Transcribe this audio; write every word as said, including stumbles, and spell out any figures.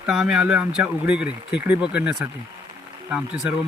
आता आम्ही आलोय आमच्या उघडीकडे खेकडी पकडण्यासाठी. तर आमचे सर्व.